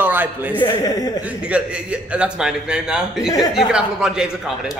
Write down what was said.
All right, Bliss. Yeah. You got, yeah, that's my nickname now. You can have LeBron James of comedy.